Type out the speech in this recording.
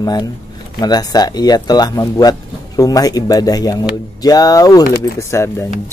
Merasa ia telah membuat rumah ibadah yang jauh lebih besar dan